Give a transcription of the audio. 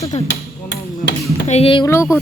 থাক। এই এইগুলোও।